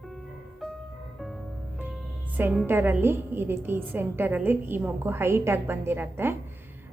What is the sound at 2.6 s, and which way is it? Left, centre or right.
A woman's voice, right.